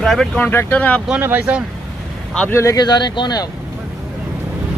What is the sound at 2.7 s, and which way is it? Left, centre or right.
Speech, left.